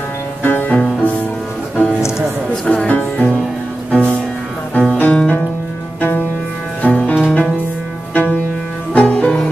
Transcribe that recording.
He's crying.